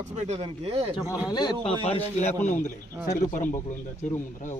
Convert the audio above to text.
పెట్టేదానికి పరిస్థితి లేకుండా ఉందిలే. చెరువు పరంబోకులు ఉంది, చెరువు ముందర.